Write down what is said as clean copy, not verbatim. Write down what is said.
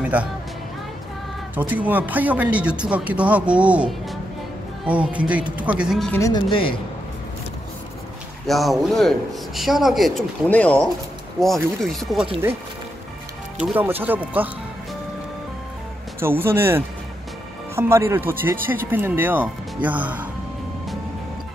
자, 어떻게 보면 파이어벨리 뉴트 같기도 하고 굉장히 독특하게 생기긴 했는데, 야, 오늘 희한하게 좀 보네요. 와, 여기도 있을 것 같은데? 여기도 한번 찾아볼까? 자, 우선은 한 마리를 더 채집했는데요. 야.